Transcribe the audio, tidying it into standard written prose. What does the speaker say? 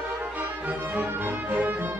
(no speech)